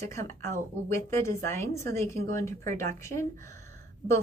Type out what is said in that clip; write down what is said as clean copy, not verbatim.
To come out with the design so they can go into production.